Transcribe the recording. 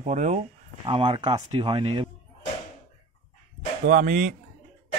পরেও আমার কাজটি হয়নি। তো আমি।